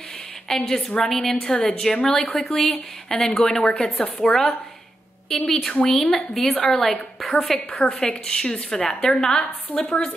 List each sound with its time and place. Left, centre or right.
0.5 s a woman's voice: centre
5.7 s a woman's voice: left
5.9 s a woman's voice: centre
7.5 s a woman's voice: left
8.1 s a woman's voice: centre
9.8 s a woman's voice: left